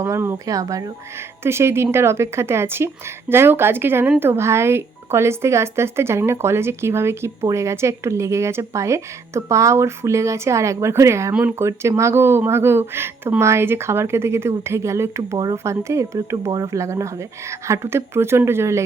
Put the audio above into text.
আমার মুখে আবারও। তো সেই দিনটার অপেক্ষাতে আছি। যাই হোক, আজকে জানেন তো ভাই কলেজ থেকে আস্তে আস্তে, জানি না কলেজে কীভাবে কি পড়ে গেছে, একটু লেগে গেছে পায়ে, তো পা ওর ফুলে গেছে, আর একবার করে এমন করছে মাগো মাগো। তো মা এই যে খাবার খেতে খেতে উঠে গেল একটু বরফ আনতে, এরপর একটু বরফ লাগানো হবে। হাঁটুতে প্রচণ্ড জোরে লেগে।